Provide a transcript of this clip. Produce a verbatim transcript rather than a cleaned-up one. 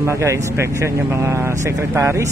Mag-inspection yung mga secretaries.